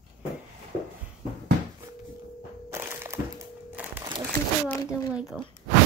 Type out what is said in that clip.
This is around the Lego.